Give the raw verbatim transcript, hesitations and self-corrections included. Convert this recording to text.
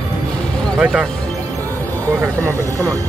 Ahí está. Cógele, come on, baby, come on.